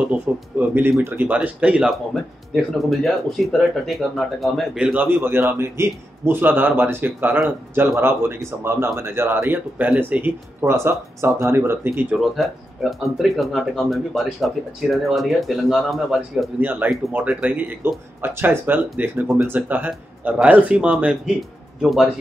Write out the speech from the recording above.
200 millimetre की बारिश कई इलाकों में देखने को मिल जाए। उसी तरह तटीय कर्नाटका में बेलगावी वगैरह में भी मूसलाधार बारिश के कारण जल भराव होने की संभावना हमें नजर आ रही है, तो पहले से ही थोड़ा सा सावधानी बरतने की जरूरत है। आंतरिक कर्नाटका में भी बारिश काफ़ी अच्छी रहने वाली है। तेलंगाना में बारिश की गतिविधियां light to moderate रहेंगी, एक दो अच्छा स्पेल देखने को मिल सकता है। रायलसीमा में भी जो बारिश